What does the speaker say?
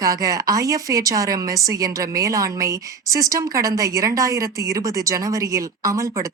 IFHRMS என்ற மேலாண்மை system கடந்த 2020 ஜனவரியில் அமல்படுத்தப்பட்டது.